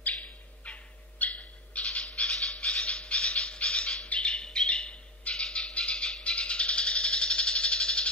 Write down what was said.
(no speech)